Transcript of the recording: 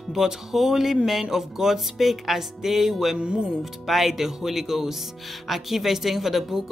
But holy men of God spake as they were moved by the Holy Ghost. Our key verse taken for the book